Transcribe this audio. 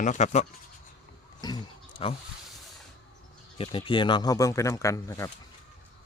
เนาะครับเนาะ เอา เฮ็ดให้พี่น้องเฮาเบิ่งไปนำกันนะครับ